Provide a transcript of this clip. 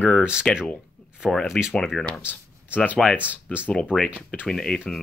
schedule for at least one of your norms. So that's why it's this little break between the 8th and the